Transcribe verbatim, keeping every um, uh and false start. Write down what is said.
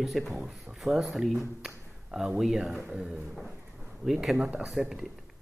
Principles. Firstly, uh, we uh, uh, we cannot accept it.